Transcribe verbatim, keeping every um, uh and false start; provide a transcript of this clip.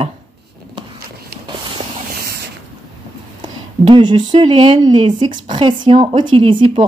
Deux, je souligne les expressions utilisées pour.